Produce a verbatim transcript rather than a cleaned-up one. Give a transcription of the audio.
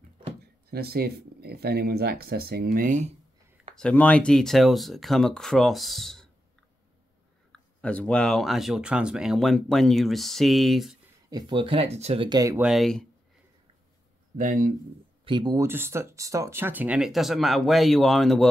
So let's see if, if anyone's accessing me. So my details come across as well as you're transmitting. And when, when you receive, if we're connected to the gateway, then people will just start, start chatting. And it doesn't matter where you are in the world.